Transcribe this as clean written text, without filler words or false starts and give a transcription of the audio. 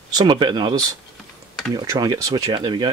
Some are better than others. You've got to try and get the switch out. There we go.